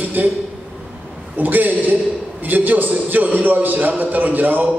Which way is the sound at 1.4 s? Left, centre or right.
Right.